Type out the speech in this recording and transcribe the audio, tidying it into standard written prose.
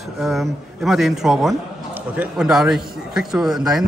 immer den Draw One. Okay. Und dadurch kriegst du in deinen